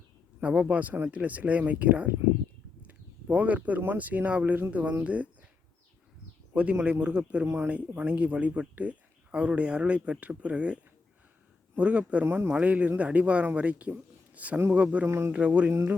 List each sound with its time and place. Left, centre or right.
0.4 s speech: centre
6.5 s speech: centre
11.8 s speech: centre
12.2 s speech: right
12.5 s speech: centre
15.0 s speech: right
15.3 s speech: centre
15.7 s speech: right